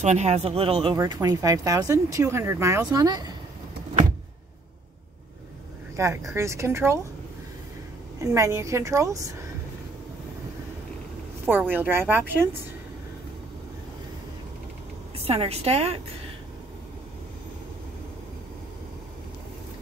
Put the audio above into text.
This one has a little over 25,200 miles on it. Got cruise control and menu controls, four-wheel drive options, center stack.